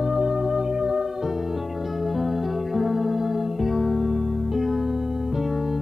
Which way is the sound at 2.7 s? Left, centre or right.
Centre.